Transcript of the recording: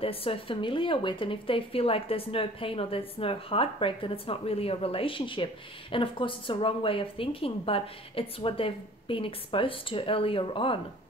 They're so familiar with. And if they feel like there's no pain or there's no heartbreak, then it's not really a relationship. And of course, it's a wrong way of thinking, but it's what they've been exposed to earlier on.